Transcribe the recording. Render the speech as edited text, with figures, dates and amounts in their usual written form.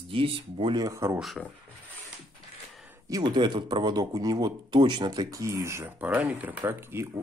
Здесь более хорошая. И вот этот проводок, у него точно такие же параметры, как и у